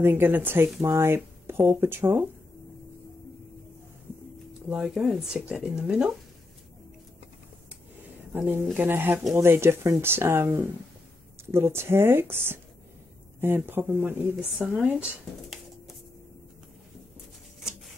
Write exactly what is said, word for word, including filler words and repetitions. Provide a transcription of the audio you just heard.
I'm then going to take my Paw Patrol logo and stick that in the middle. I'm then going to have all their different um, little tags and pop them on either side.